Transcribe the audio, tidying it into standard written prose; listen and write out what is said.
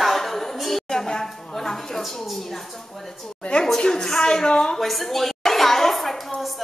的无极。我那边有亲戚啦，中国的亲戚。哎，我就猜咯。我是第一很多 freckles。